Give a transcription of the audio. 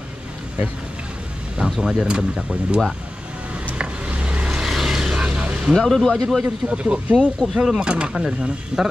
Guys, langsung aja rendam cakonya dua. Enggak, udah dua aja, udah cukup, cukup, cukup. Saya udah makan-makan dari sana. Ntar.